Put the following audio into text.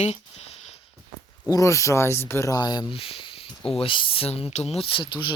Урожай збираємо. Ось, тому це дуже.